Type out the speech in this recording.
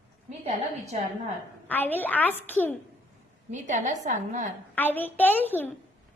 मी त्याला विचारणार. I will ask him. मी त्याला सांगणार. I will tell him.